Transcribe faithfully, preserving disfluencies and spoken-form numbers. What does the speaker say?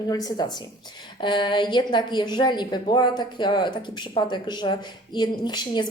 Licytacji. Jednak jeżeli by była taka, taki przypadek, że nikt się nie